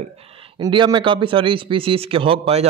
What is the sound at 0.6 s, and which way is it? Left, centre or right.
A man's voice, centre.